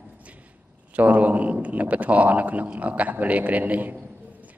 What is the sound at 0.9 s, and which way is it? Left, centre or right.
Speech, right.